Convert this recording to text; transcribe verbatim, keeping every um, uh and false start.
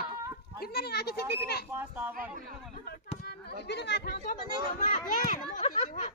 Kim na ring aki chip chip. Ipi nga thang to man nai lo ma be na mo ti ti ha.